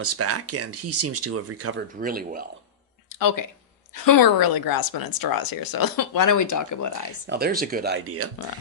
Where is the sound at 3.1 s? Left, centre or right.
Left.